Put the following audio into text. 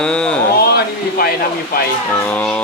อ๋อนี่มีไฟนะมีไฟ อ๋อ